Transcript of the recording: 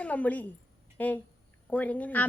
നമ്മള് കൊരങ്ങനെ.